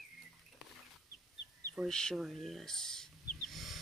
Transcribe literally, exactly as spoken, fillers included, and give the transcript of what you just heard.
For sure, yes.